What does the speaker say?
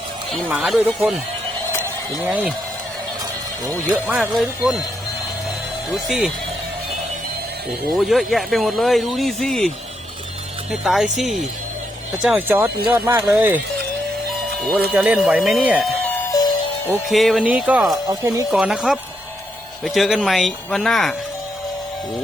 มีหมาด้วยทุกคน เป็นไง โอ้เยอะมากเลยทุกคน ดูสิ โอ้โห เยอะแยะไปหมดเลย ดูนี่สิ ให้ตายสิ พระเจ้าจอร์จมันยอดมากเลย โอ้เราจะเล่นไหวไหมเนี่ย โอเค วันนี้ก็เอาแค่นี้ก่อนนะครับ ไปเจอกันใหม่วันหน้า